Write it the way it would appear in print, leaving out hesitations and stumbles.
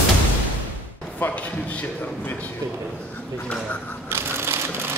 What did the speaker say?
Fuck you, shit, bitch.